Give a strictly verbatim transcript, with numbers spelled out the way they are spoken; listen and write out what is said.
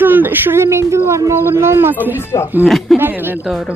Şurada, şurada mendil var, ne olur ne olmaz diye. Evet, doğru.